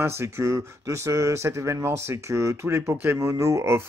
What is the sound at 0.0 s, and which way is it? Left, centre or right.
Speech, right.